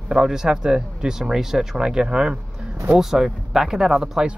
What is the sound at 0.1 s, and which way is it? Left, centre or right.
Speech, centre.